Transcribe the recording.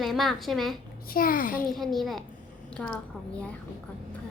อะไรมากใช่ไหม ใช่ ก็มีแค่นี้แหละ ก็ของย้ายของก่อนเพื่อ